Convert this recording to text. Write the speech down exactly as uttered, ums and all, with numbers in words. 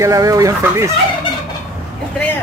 Ya la veo bien feliz. Estrella.